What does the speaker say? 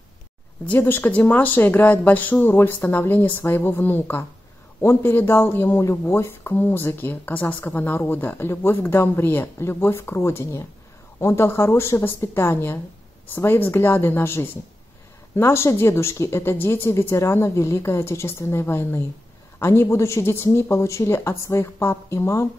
Дедушка Димаша играет большую роль в становлении своего внука. Он передал ему любовь к музыке казахского народа, любовь к домбре, любовь к родине. Он дал хорошее воспитание, свои взгляды на жизнь. Наши дедушки – это дети ветеранов Великой Отечественной войны. Они, будучи детьми, получили от своих пап и мам.